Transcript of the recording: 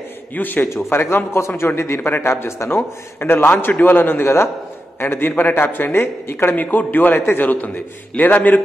Use చేయొచ్చు. For example కోసం చూడండి, దీనిపైన ట్యాప్ చేస్తాను. And launch dual అని ఉంది కదా, అండ్ దీనిపైన ట్యాప్ చేయండి. ఇక్కడ మీకు డ్యూయల్ అయితే జరుగుతుంది. లేదా మీరు